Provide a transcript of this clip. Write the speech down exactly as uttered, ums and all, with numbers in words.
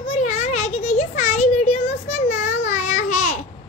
वो यहाँ रह के गई है, सारी वीडियो में उसका नाम आया है।